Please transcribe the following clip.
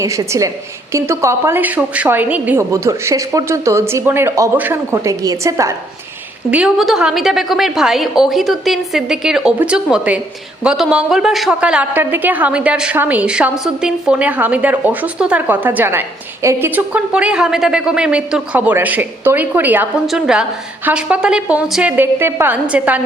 এসেছিলেন, কিন্তু কপালে সুখ সয়নি গৃহবধূর। শেষ পর্যন্ত জীবনের অবসান ঘটে গিয়েছে তার। গৃহবধূ হামিদা বেগমের ভাই ওহিদুদ্দিন সিদ্দিকীর অভিযোগ মতে, গত মঙ্গলবার সকাল 8টার দিকে হামিদার স্বামী শামসুদ্দিন ফোনে হামিদার অসুস্থতার কথা জানায়। এর কিছুক্ষণ পরেই হামিদা বেগমের মৃত্যুর খবর আসে। তড়িঘড়ি আপনজনরা হাসপাতালে পৌঁছে দেখতে পান যে তার